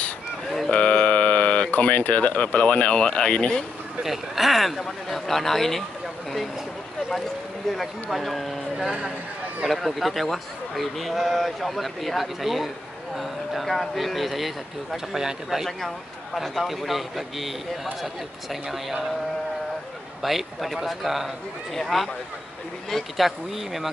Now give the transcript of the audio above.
Komen terhadap perlawanan hari ini. Okey. Perlawanan hari ini, walaupun kita tewas hari ini, tapi bagi saya dan player-player saya satu pencapaian yang terbaik dan kita boleh bagi satu persaingan yang baik kepada pasukan Kuching FA. Kita akui memang.